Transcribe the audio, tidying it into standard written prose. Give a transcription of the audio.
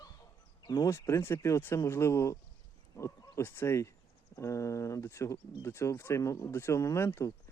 Ну ось, в принципі, оце можливо, ось цей до цього моменту.